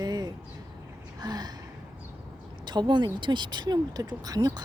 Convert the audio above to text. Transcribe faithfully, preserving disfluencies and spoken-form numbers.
아, 저번에 이천십칠 년부터 좀 강력하게.